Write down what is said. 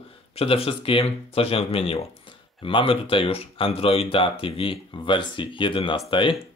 Przede wszystkim, co się zmieniło? Mamy tutaj już Androida TV w wersji 11.